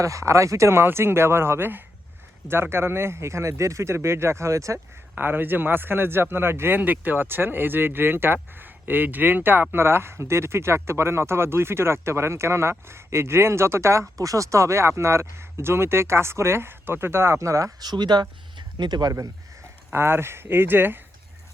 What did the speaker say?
2.5 ফিটের মালচিং ব্যবহার হবে, যার কারণে এখানে 1.5 ফিটের বেড রাখা হয়েছে। আর ওই যে মাঝখানে যে আপনারা ড্রেন দেখতে পাচ্ছেন, এই যে ড্রেনটা, এই ড্রেনটা আপনারা 1.5 ফিট রাখতে পারেন অথবা 2 ফিটও রাখতে পারেন। কেননা এই ড্রেন যতটা প্রশস্ত হবে আপনার জমিতে কাজ করে ততটা আপনারা সুবিধা নিতে পারবেন। আর এই যে